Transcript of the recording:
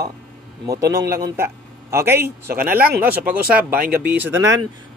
Motunong lang unta. Okay? So kana lang, no, sa pag-usab, maayong gabi sa tanan.